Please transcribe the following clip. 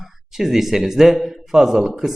Çizdiyseniz de fazlalık kısmı.